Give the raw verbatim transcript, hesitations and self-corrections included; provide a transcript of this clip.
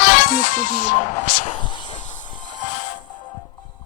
Hiç mutlu değilim.